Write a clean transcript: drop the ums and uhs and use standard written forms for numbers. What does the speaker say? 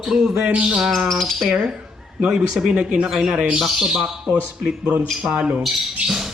Proven pair, no? Ibig sabihin nag-inakay na rin, back to back post split bronze fallow.